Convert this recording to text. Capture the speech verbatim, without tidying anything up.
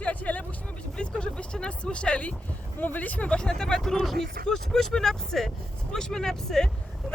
Przyjaciele, musimy być blisko, żebyście nas słyszeli. Mówiliśmy właśnie na temat różnic. Spójrz- Spójrzmy na psy. Spójrzmy na psy.